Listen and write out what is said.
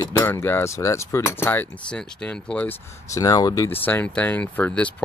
Done, guys. So that's pretty tight and cinched in place. So now we'll do the same thing for this part.